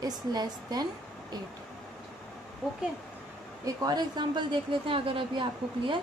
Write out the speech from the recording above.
Is less than 8। Okay, एक और example देख लेते हैं अगर अभी आपको क्लियर।